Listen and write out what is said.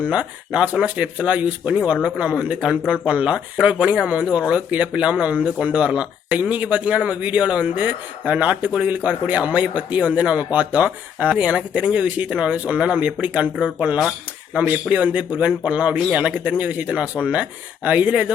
நான் சொன்ன ஸ்டெப்ஸ் எல்லாம் யூஸ் பண்ணி ஓரளவுக்கு நம்ம வந்து கண்ட்ரோல் பண்ணலாம். கண்ட்ரோல் பண்ணி நம்ம வந்து ஓரளவுக்கு இழப்பு இல்லாமல் நம்ம வந்து கொண்டு வரலாம். இன்றைக்கி பார்த்தீங்கன்னா நம்ம வீடியோவில் வந்து நாட்டுக்கோழிகளுக்கு வரக்கூடிய அம்மையை பற்றி வந்து நம்ம பார்த்தோம். எனக்கு தெரிஞ்ச விஷயத்தை நான் வந்து சொன்னேன். நம்ம எப்படி கண்ட்ரோல் பண்ணலாம், நம்ம எப்படி வந்து ப்ரிவென்ட் பண்ணலாம் அப்படின்னு எனக்கு தெரிஞ்ச விஷயத்தை நான் சொன்னேன். இதில் ஏதோ